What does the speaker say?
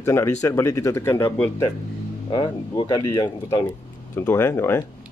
Kita nak reset balik, kita tekan double tap. Dua kali yang butang ni. Contoh tengok.